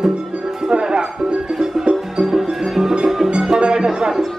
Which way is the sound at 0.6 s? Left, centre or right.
Right.